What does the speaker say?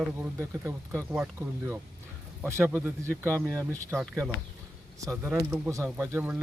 करून ताका त्या उदकाक वाट करून दिवप, अशा पद्दतीचें काम हें आमी स्टार्ट केलां. सादारण तुमकां सांगपाचें म्हणल्यार.